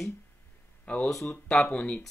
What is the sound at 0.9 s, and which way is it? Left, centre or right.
Speech, centre.